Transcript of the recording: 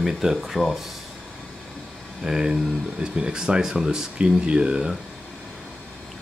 Across, and it's been excised from the skin here.